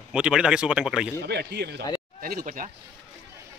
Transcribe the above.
बहुत ही बड़े धागे से वो पतंग पकड़ाई है। अबे अटकी है मेरे साथ। अरे नहीं, ऊपर से।